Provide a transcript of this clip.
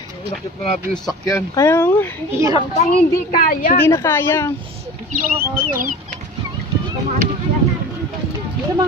Inakit na natin yung sakyan. Kaya nga, Hirap pang hindi kaya. Hindi na kaya. Hindi na kaya. Sa mga